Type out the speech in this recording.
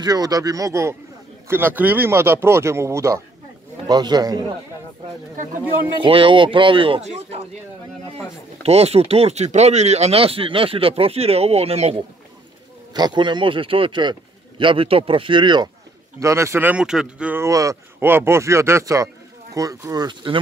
Da bi mogao na krilima da prođem u Buda. Bazen. Kako bi on meni Ko je ovo pravio? To su Turci pravili, a naši da prošire ovo ne mogu. Kako ne možeš, čoveče? Ja bi to proširio. Da ne se ne muče ova Božja deca. Ne.